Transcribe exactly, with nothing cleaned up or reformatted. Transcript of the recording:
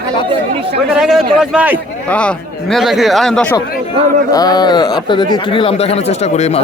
হ্যাঁ, নিয়ে দেখি আহেন দর্শক, আহ, আপনাদেরকে একটু নিলাম দেখানোর চেষ্টা করি এই মাছ।